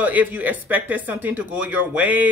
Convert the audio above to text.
If you expected something to go your way,